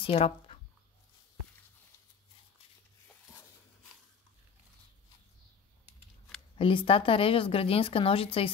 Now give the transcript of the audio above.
Сироп. Листата режа с градинска ножица и.